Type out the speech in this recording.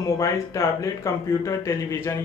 Mobile, tablet, computer, television.